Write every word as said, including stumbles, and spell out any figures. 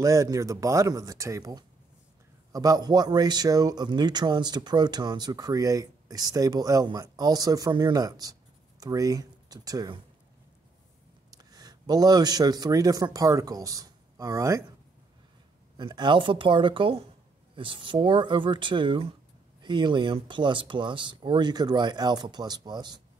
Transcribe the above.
Lead near the bottom of the table, about what ratio of neutrons to protons would create a stable element? Also from your notes, three to two. Below show three different particles, all right? An alpha particle is four over two helium plus plus, or you could write alpha plus plus.